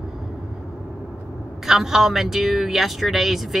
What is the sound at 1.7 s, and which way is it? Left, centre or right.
Speech, centre.